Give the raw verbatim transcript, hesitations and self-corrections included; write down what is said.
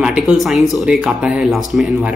Mathematical science और एक आता है लास्ट में एनवायरमेंट।